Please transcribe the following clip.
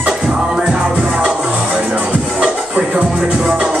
I'm an outlaw. Quick on the draw.